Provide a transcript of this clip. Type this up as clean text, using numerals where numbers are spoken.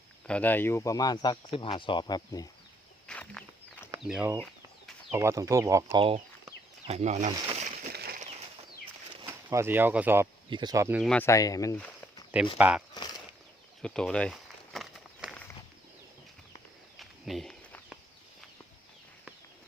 ก็ได้อยู่ประมาณสัก15สอบครับนี่ เดี๋ยว เพราะว่าต้องโทรบอกเขา ให้มาเอานำ ว่าสิเอากระสอบอีกกระสอบหนึ่งมาใส่ให้มันเต็มปาก สุดโตเลย นี่